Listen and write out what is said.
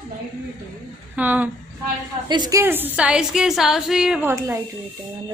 हाँ, इसके साइज के हिसाब से ये बहुत लाइट वेट है।